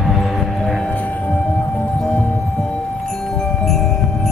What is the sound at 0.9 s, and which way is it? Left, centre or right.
Music, left.